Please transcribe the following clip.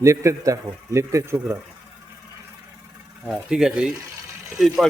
লেফটে দেখো, লেফটে চোখ রাখো। হ্যাঁ ঠিক আছে, এই।